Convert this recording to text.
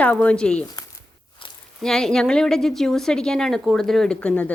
ആവുകയും ചെയ്യും. ഞങ്ങളിവിടെ ഇത് ജ്യൂസ് അടിക്കാനാണ് കൂടുതലും എടുക്കുന്നത്.